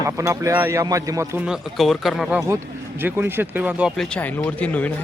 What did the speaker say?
आपण आपल्या या माध्यमातून कव्हर करणार आहोत. जे कोणी शेतकरी बांधव आपल्या चॅनलवरती नवीन आहे.